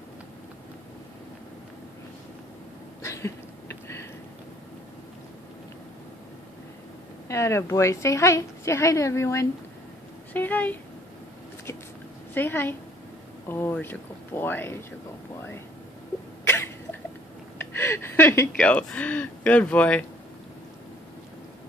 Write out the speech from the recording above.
Atta boy. Say hi. Say hi to everyone. Say hi. Say hi. Oh, he's a good boy. He's a good boy. There you go. Good boy.